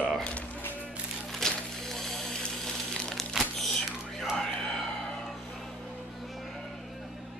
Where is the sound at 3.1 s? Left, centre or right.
Centre.